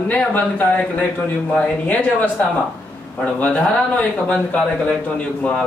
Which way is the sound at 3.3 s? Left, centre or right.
Centre.